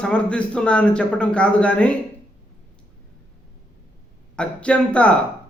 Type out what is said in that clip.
సమర్థిస్తున్నానని చెప్పడం కాదు, కానీ అత్యంత